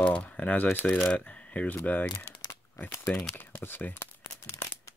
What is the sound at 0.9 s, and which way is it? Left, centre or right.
Speech, centre.